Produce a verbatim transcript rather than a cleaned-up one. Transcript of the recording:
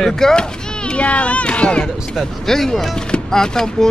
Iya, Masya Allah. Ada Ustaz. Aywa. Ataupun.